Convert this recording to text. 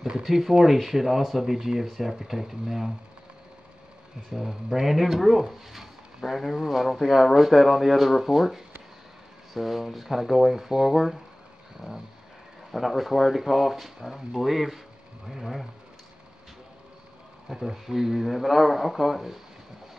But the 240 should also be GFCI protected now. It's a brand new rule. Brand new rule. I don't think I wrote that on the other report. So I'm just kind of going forward. I'm not required to call, I don't believe. Anyway, I have to reread that, but I'll call it.